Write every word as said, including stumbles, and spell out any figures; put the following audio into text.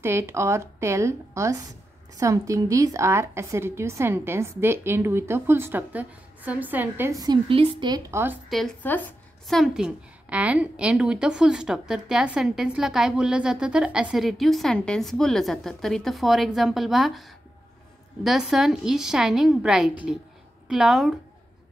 State or tell us something. These are assertive sentence. They end with a full stop. तर some sentence simply state or tells us something and end with a full stop. तर त्या सेंटेन्सला काय बोललं जातं? तर assertive sentence बोललं जातं. तर इथं फॉर एक्झाम्पल पहा, the sun is shining brightly. Cloud.